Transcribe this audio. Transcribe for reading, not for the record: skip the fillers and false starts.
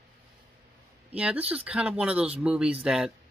Yeah, this is kind of one of those movies that